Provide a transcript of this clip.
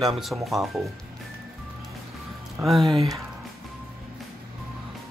Ginamit sa mukha ko. Ay.